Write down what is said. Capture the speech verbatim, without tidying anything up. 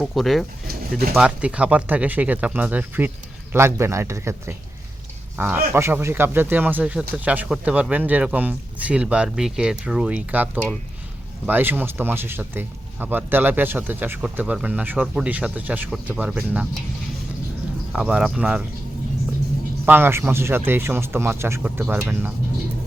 পুকুরে যদি বাড়তি খাবার থাকে সেক্ষেত্রে আপনাদের ফিট লাগবে না এটার ক্ষেত্রে। আর পাশাপাশি কাপজাতীয় মাছের ক্ষেত্রে চাষ করতে পারবেন, যেরকম সিলভার, ব্রিকেট, রুই, কাতল বা এই সমস্ত মাছের সাথে। আবার তেলাপিয়ার সাথে চাষ করতে পারবেন না, সরপুঁটির সাথে চাষ করতে পারবেন না, আবার আপনার পাঙাশ মাছের সাথে এই সমস্ত মাছ চাষ করতে পারবেন না।